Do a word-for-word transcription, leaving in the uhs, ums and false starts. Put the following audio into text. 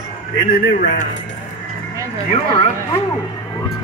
Spinning around. You're a fool.